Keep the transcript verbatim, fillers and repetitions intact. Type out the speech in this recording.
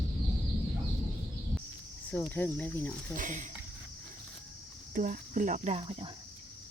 โซ่เทิงได้อพี่น้องโซ่เทิง ตัวขึ้นหลอกดาวเขาจะ